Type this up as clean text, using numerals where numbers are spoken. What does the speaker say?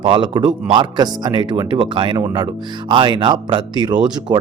పాలకుడు మార్కస్ అనేటువంటి ఒక ఆయన ఉన్నాడు. ఆయన ప్రతిరోజు కూడా